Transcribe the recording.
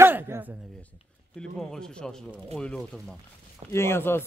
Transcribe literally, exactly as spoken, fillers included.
Barakasini bersin. Telefon qilishga shoshilavering, o'ylab o'tirmang. Eng asosiysi.